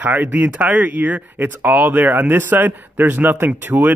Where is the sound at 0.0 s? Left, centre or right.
Right.